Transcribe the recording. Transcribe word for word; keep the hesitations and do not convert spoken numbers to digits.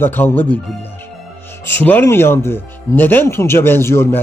Kanlı bülbüller. Sular mı yandı? Neden tunca benziyor?